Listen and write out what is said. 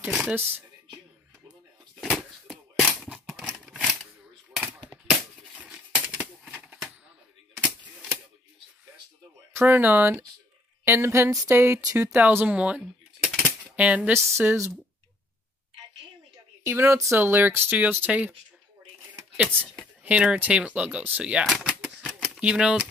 Get this. Printed on Independence Day 2001. And this is, even though it's a Lyrick Studios tape, it's Hain Entertainment logo, so yeah. Even though